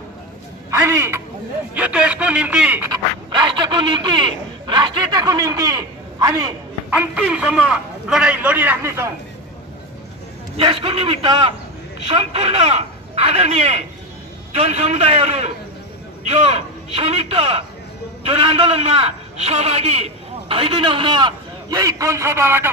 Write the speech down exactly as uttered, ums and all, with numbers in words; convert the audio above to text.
हामी यो देशको निम्ति, राष्ट्रको निम्ति, राष्ट्रियताको निम्ति हामी अन्तिमसम्म लडाईँ लडिराख्नेछौँ। यसको निमित्त सम्पूर्ण आदरणीय जनसमुदायहरू यो संयुक्त जनआन्दोलनमा सहभागी भइदिन हुन यही कोणसभाबाट।